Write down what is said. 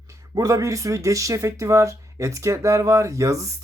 Burada bir sürü geçiş efekti var, etiketler var, yazı.